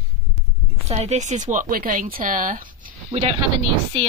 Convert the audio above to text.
So this is what we're going to... We don't have a new